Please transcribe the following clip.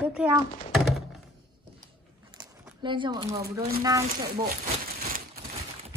Tiếp theo lên cho mọi người một đôi Nike chạy bộ.